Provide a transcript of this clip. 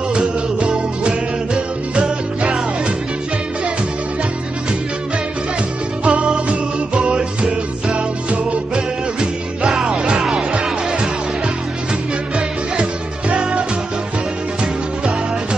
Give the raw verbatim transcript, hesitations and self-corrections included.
Alone when in the crowd. All the voices sound so very loud. Never think you.